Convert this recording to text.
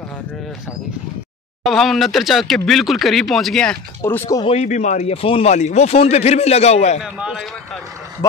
अब हम 69 चक के बिल्कुल करीब पहुंच गए हैं और उसको वही बीमारी है फ़ोन वाली, वो फ़ोन पे फिर भी लगा हुआ है।